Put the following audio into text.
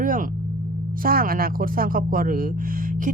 รื่อง สร้างอนาคตสร้างครอบครัวหรือคิด